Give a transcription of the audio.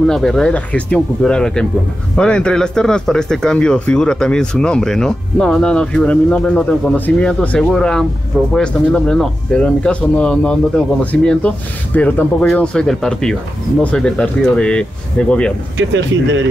Una verdadera gestión cultural acá en Puno. Ahora, entre las ternas para este cambio figura también su nombre, ¿no? No, no figura mi nombre, no tengo conocimiento, seguro han propuesto mi nombre, no, pero en mi caso no tengo conocimiento, pero tampoco yo no soy del partido, no soy del partido de gobierno. ¿Qué perfil debería?